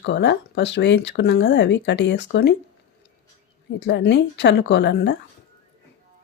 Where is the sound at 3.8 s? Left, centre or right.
Left.